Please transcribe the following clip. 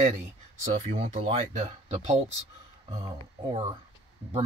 So if you want the light to pulse or